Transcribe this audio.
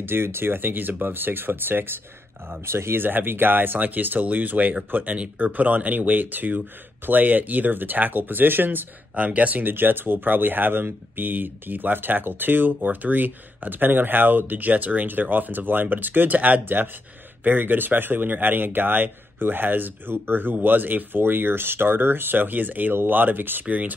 Dude, too. I think he's above 6'6". So he is a heavy guy. It's not like he has to lose weight or put on any weight to play at either of the tackle positions. I'm guessing the Jets will probably have him be the left tackle 2 or 3, depending on how the Jets arrange their offensive line. But it's good to add depth. Very good, especially when you're adding a guy who was a 4-year starter. So he has a lot of experience.